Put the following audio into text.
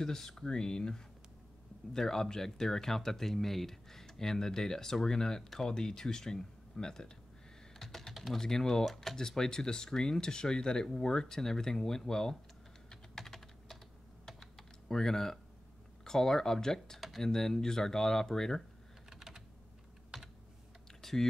To the screen their object, their account that they made, and the data. So we're gonna call the toString method. Once again, we'll display to the screen to show you that it worked and everything went well. We're gonna call our object and then use our dot operator to